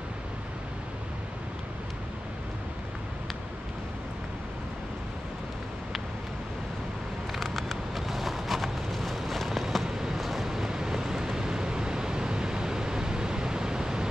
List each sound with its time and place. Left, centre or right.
7.3 s vehicle: centre
9.8 s vehicle: centre